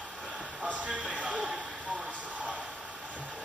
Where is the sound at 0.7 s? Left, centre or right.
Right.